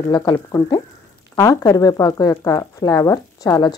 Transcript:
కలుపుకుంటే ఆ కరివేపాకు యొక్క ఫ్లేవర్ చాలా.